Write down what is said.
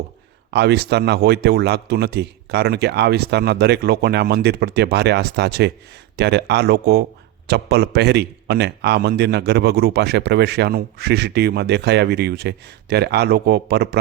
આ વિસ્તારના હોય તેવું લાગતું નથી, કારણ કે આ વિસ્તારના દરેક લોકોને આ મંદિર પ્રત્યે ભારે આસ્થા છે. ત્યારે આ લોકો ચપ્પલ પહેરી અને આ મંદિરના ગર્ભગૃહ પાસે પ્રવેશ્યાનું સીસીટીવીમાં દેખાઈ આવી રહ્યું છે. ત્યારે આ લોકો.